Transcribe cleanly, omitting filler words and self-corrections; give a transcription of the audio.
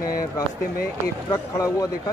रास्ते में एक ट्रक खड़ा हुआ देखा।